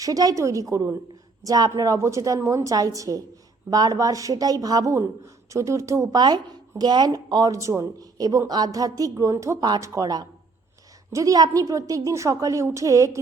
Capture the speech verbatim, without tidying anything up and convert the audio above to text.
সেটাই তৈরি করুন যা আপনার অবচেতন মন চাইছে। বারবার সেটাই ভাবুন। চতুর্থ উপায়, জ্ঞান অর্জন এবং আধ্যাত্মিক গ্রন্থ পাঠ করা। যদি আপনি প্রত্যেক দিন সকালে উঠে।